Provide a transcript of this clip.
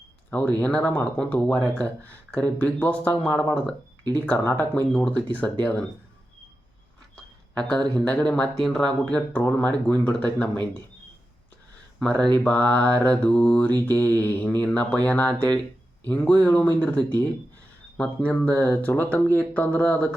ಅವ್ರು ಏನಾರ ಮಾಡ್ಕೊಂತ ಹೋಗ್ವಾರ್ಯಾಕ, ಖರೆ ಬಿಗ್ ಬಾಸ್ದಾಗ ಮಾಡಬಾರ್ದು. ಇಡೀ ಕರ್ನಾಟಕ ಮಂದಿ ನೋಡ್ತೈತಿ ಸದ್ಯ ಅದನ್ನು. ಯಾಕಂದ್ರೆ ಹಿಂದಗಡೆ ಮತ್ತೇನಾರ ಆಗುಟ್ಗೆ ಟ್ರೋಲ್ ಮಾಡಿ ಗುಮ್ಮಿ ಬಿಡ್ತೈತಿ ನಮ್ಮ ಮಂದಿ. ಮರಳಿ ಬಾರದೂರಿಗೆ ನಿನ್ನ ಪಯಣ ಅಂತೇಳಿ ಹಿಂಗೂ ಹೇಳೋ ಮಂದಿ ಇರ್ತೈತಿ. ಮತ್ತು ನಿಂದು ಚಲೋ ತಮ್ಗೆ ಇತ್ತಂದ್ರೆ ಅದಕ್ಕೆ.